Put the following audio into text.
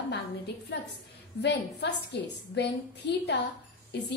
Magnetic flux. When first case, when theta is